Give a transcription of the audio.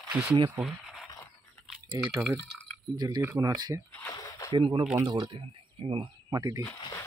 নিচে নেওয়ার পর এই টবের যে লেদগুলো আছে লেদগুলো বন্ধ করে দেবেন এগুলো মাটি দিয়ে।